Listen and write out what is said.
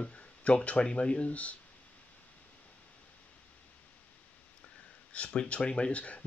Jog 20 metres. Sprint 20 metres.